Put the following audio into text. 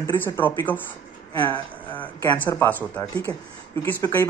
Country से tropic of cancer पास होता है, ठीक है, क्योंकि इस पे कई।